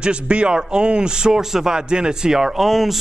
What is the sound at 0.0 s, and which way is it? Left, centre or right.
A man's voice, right.